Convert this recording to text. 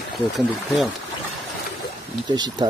Colocando o pé, ó. Não tem.